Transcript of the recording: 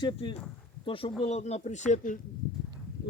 То, що було на причепі.